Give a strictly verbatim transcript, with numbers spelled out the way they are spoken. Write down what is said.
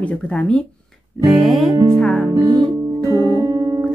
그 다음이 레, 사, 미, 도. 그